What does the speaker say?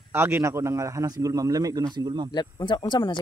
Agi na ko nang hanang single mom, lami ko ng single mom. Unsa man ang